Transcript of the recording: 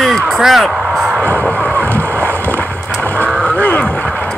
Crap!